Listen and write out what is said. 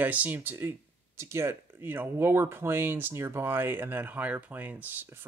I seem to get, you know, lower planes nearby and then higher planes